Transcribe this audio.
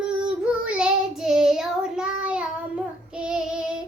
ভুলে যেও না আমাকে।